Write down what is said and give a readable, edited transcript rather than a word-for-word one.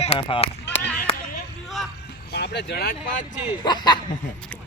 આપણે જણા જ પાંચ છીએ.